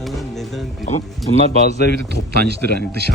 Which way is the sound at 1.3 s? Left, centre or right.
Centre.